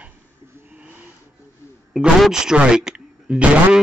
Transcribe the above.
Gold Strike,